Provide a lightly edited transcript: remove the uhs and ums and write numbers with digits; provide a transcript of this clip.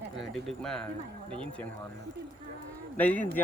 เออดึกๆมาได้ยินเสียงหอนนะ ได้ยินเสียง